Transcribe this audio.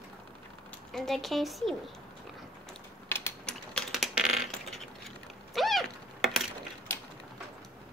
And they can't see me now.